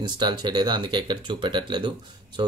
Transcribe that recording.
Install చేయలేదు, అందుకే ఇక్కడ చూపెట్టట్లేదు. సో